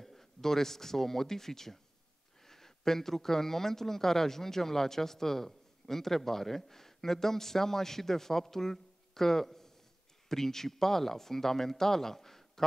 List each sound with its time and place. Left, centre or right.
0.0 s speech: centre